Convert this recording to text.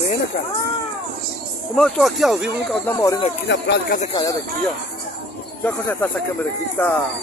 Morena, cara. Irmão, eu estou aqui ao vivo no Caldo da Morena, aqui na Praça de Casa Caiada, aqui, ó. Deixa eu consertar essa câmera aqui que tá.